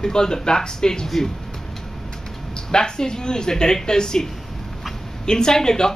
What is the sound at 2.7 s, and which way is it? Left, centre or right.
Speech, left.